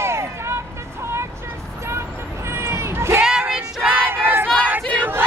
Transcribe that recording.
Stop the torture, stop the pain! Carriage drivers are to blame!